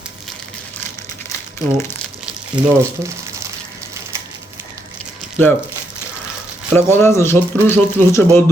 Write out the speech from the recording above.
অবস্থা। দেখ, একটা কথা আছে, শত্রু শত্রু হচ্ছে বন্ধু।